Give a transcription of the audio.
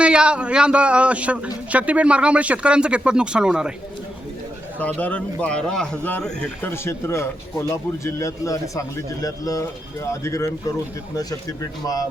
या या शक्तीपीठ मार्गामुळे शेतकऱ्यांचं कितपत नुकसान होणार आहे? साधारण 12,000 हेक्टर क्षेत्र कोल्हापूर जिल्ह्यातलं आणि सांगली जिल्ह्यातलं अधिग्रहण करून तिथनं शक्तिपीठ.